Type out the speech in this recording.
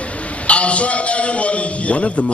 I'm sure everybody here. One of the